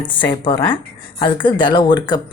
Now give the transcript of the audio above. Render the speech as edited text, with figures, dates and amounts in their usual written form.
செய்ய போகிறேன். அதுக்கு தலை ஒரு கப்.